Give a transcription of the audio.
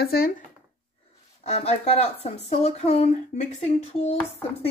Resin. I've got out some silicone mixing tools, some